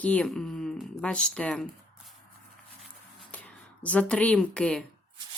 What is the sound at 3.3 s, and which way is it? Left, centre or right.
Speech, left.